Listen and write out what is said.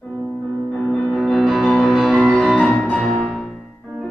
(no speech)